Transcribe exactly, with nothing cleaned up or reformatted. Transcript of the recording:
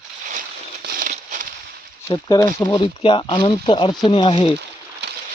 शेतकऱ्यांसमोर इतक्या अनंत अडचणी आहे.